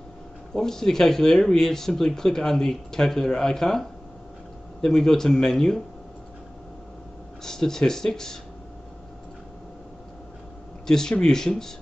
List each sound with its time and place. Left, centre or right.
0.6 s speech: centre
4.8 s speech: centre
7.4 s speech: centre
10.9 s speech: centre